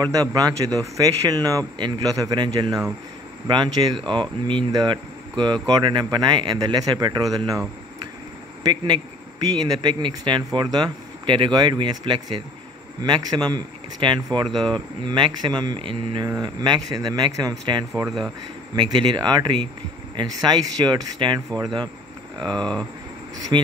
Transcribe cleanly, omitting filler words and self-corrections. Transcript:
The branches of facial nerve and glossopharyngeal nerve. Branches mean the chorda tympani and the lesser petrosal nerve. Picnic, P in the picnic stand for the pterygoid venous plexus. Maximum stand for the maximum in max in the maximum stand for the maxillary artery, and size shirt stand for the